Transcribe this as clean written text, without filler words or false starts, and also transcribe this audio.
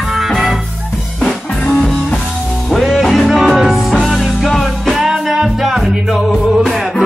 Well, you know the sun is going down now, darling, you know that.